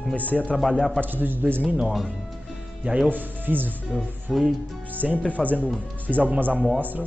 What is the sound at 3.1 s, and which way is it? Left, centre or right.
Speech, right.